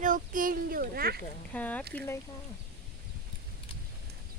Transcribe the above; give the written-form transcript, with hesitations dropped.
หนูกินอยู่นะ ครับกินเลยค่ะ